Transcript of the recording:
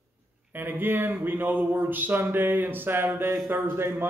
And again, we know the words Sunday and Saturday, Thursday, Monday.